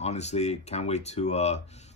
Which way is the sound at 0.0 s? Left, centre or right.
Centre.